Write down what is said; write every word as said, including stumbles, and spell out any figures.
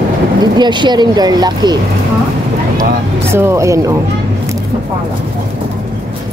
They are sharing their lucky. So, ayan oh.